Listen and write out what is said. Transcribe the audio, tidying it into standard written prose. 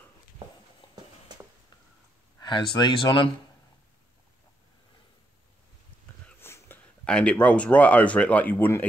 Has these on them. And it rolls right over it like you wouldn't